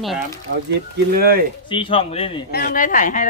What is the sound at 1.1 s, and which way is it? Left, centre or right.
Speech, right.